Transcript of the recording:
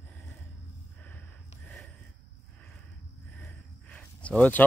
So it's